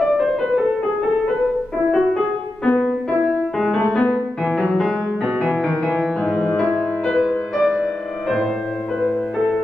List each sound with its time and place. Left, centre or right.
1.9 s music: centre
7.2 s music: centre